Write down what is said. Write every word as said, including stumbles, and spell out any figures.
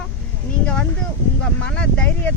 நீங்கள் வந்து உங்கள் மன தைரியத்தை.